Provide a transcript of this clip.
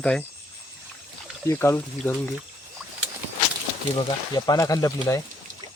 आहे. हे काढून धरून घे. हे बघा, या पानाखाली लपलेलं आहे.